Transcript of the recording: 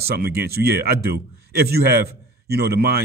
Something against you. Yeah, I do. If you have, you know, the mind.